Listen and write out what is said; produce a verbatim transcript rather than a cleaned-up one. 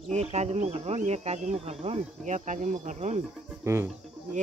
ये काजू कर ये काजू कर ये काजू कर। हम्म। ये।